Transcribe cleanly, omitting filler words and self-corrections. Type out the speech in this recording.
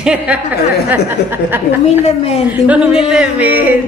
Humildemente, humildemente.